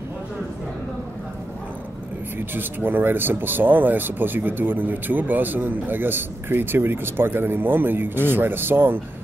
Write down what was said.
If you just want to write a simple song, I suppose you could do it in your tour bus, and then I guess creativity could spark at any moment. You just write a song.